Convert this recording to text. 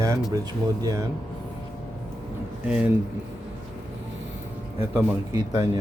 Yan, bridge mode yan. And eto makikita nyo.